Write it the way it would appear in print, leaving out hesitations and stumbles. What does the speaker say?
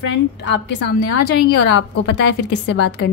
Friend आपके सामने आ जाएंगे और आपको पता है फिर किससे बात करनी।